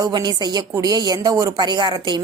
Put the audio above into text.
பண்ணி செய்யக்கூடிய எந்த ஒரு பரிகாரத்தையுமே.